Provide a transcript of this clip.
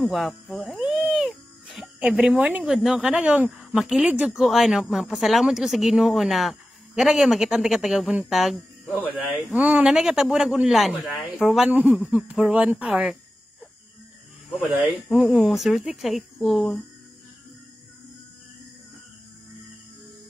Gwapo. Ay. Every morning good no kana yung makilig jud ko ano, mapasalamat ko sa Ginoo na kana gyud makita ka taga buntag. Oh, baday. Namay katabunan unlan for 1 hour. Oh, baday. Oo, swerte kay ko.